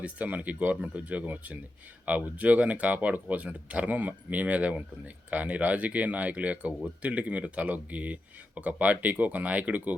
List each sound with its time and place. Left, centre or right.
0.0 s speech: right